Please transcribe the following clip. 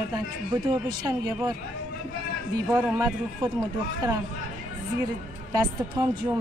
که بدو بشم یه بار دیوار اومد رو خودم و دخترم زیر دست پام.